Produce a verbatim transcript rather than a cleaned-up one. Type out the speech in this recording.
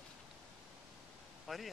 Why do you